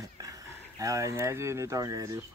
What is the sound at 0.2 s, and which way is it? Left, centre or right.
Speech, centre.